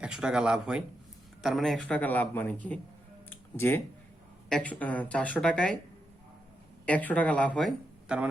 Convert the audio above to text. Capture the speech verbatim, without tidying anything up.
একশো টাকা লাভ হয়। তার মানে একশো টাকা লাভ মানে কি, যে একশো চারশো টাকায় একশো টাকা লাভ হয়, তার মানে।